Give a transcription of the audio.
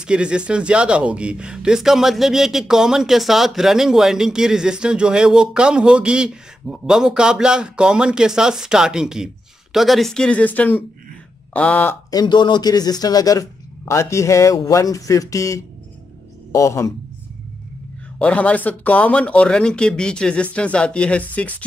की रेजिस्टेंस ज़्यादा होगी। तो इसका मतलब ये कि कॉमन के साथ रनिंग वाइंडिंग की रेजिस्टेंस जो है वो कम होगी बमुकाबला कॉमन के साथ स्टार्टिंग की। तो अगर इसकी रेजिस्टेंस, इन दोनों की रेजिस्टेंस अगर आती है 150 ओहम और हमारे साथ कॉमन और रनिंग के बीच रेजिस्टेंस आती है 60।